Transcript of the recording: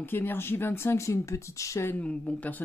Donc NRJ 25, c'est une petite chaîne, bon, personne.